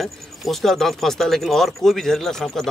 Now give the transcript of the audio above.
उसका दांत फंसता है, लेकिन और कोई भी जहरीला सांप का।